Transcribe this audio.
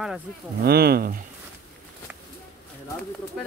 El árbitro.